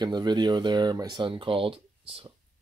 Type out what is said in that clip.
In the video there, my son called, so.